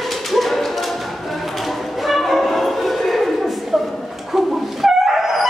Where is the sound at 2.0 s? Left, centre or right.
Centre.